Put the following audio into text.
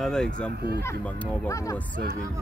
Another example would be Manqoba, who was serving